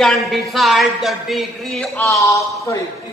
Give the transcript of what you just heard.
Can decide the degree of, sorry.